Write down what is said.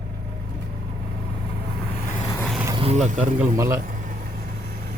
ஃபுல்லாக கருங்கல் மலை.